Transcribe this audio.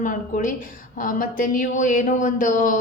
ಮಾಡ್ಕೊಳ್ಳಿ. ಮತ್ತು ನೀವು ಏನೋ ಒಂದು.